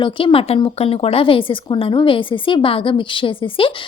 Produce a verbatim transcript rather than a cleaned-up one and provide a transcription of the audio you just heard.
లోకి మటన్ ముక్కల్ని కూడా వేసేసుకున్నాను. వేసేసి బాగా మిక్స్ చేసేసి.